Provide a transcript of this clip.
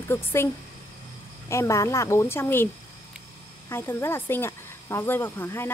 Cực xinh. Em bán là 400.000. Hai thân rất là xinh ạ. Nó rơi vào khoảng 25.